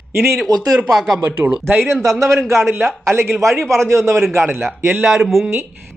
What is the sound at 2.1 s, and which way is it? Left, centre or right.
Speech, right.